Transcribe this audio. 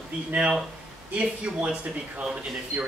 Now, if you want to become an Ethereum